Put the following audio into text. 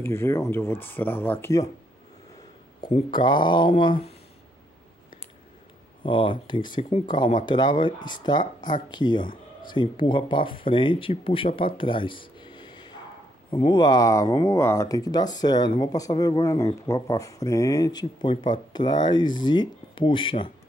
Ver onde eu vou destravar aqui, ó. Com calma. Ó, tem que ser com calma. A trava está aqui, ó. Você empurra para frente e puxa para trás. Vamos lá, vamos lá. Tem que dar certo. Não vou passar vergonha, não. Empurra para frente, põe para trás e puxa.